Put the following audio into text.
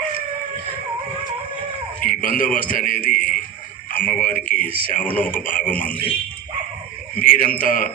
ఈ బందోబస్తు అనేది అమ్మవారికి సేవలో ఒక భాగం ఉంది. మీరంతా.